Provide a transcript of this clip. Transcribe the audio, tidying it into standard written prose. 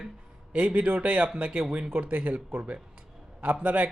এই ভিডিওটাই আপনাকে উইন করতে হেল্প করবে। আপনারা।